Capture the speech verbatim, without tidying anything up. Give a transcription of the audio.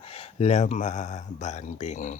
แล้วมาบานเบ่ง